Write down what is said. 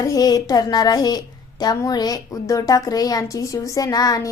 हे ठरणार आहे. त्यामुळे उद्धव ठाकरे यांची शिवसेना आणि.